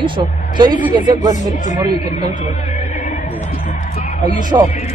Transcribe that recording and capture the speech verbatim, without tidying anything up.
You sure? So if we can say go and marry tomorrow, you can marry tomorrow. Yeah. Are you sure?